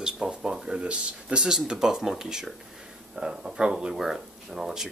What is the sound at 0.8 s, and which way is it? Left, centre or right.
Speech, right.